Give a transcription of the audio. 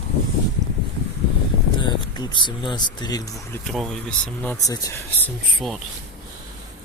Так, тут 17 рік, 2-літровий, 18 700.